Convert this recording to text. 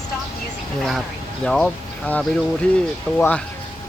นี่นะครับ เดี๋ยวพาไปดูที่ตัว